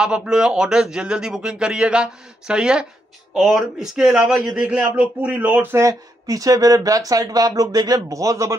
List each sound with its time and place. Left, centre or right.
0.0 s a man's voice: centre; by 5.8 s right
5.8 s speech: right
8.1 s a man's voice: right